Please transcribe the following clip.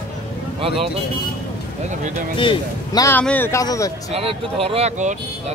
কি না, আমি কাজে যাচ্ছি। আরে একটু ধরো এখন।